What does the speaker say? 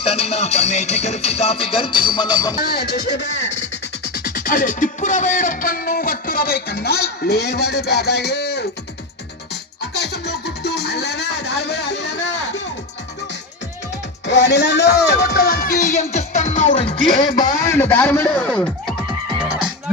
అరే తిప్పురవై పన్ను కట్టురవై కన్నాల్. లేవాడు కాకాయి. ఆకాశంలో గుడ్డు. అల్లనా దారుముడు అల్లనా. ఓ అనిలన్ను. కొట్టలంకి ఏం చేస్తున్నావు రంకి? ఏ బాండ్ దారుముడు.